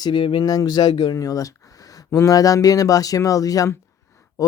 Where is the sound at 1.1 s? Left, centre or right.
Left.